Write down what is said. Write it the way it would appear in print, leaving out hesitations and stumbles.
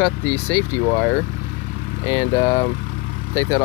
Cut the safety wire and take that